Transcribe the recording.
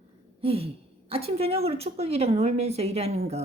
에이, 아침 저녁으로 축구기랑 놀면서 일하는 거.